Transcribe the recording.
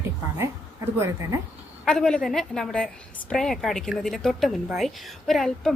ടിപ്പാണ്. അതുപോലെ തന്നെ നമ്മുടെ സ്പ്രേ ഒക്കെ അടിക്കുന്നതിന് തൊട്ട് മുൻപായി ഒരല്പം